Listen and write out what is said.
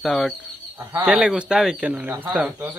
Ajá. ¿Qué le gustaba y qué no le gustaba? Entonces.